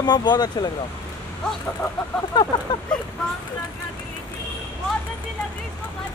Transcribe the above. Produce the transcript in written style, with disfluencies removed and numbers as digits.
बहुत अच्छे लग रहा हूँ। बहुत अच्छी लग रही इसको।